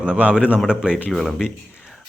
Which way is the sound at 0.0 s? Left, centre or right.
Right.